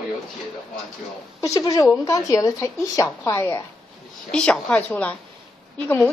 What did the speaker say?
有解的话就不是不是，我们刚解了才一小块耶，一小块出来，一个拇。